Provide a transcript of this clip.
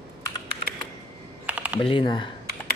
Блин, а.